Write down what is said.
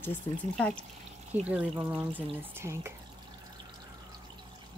Distance. In fact, he really belongs in this tank.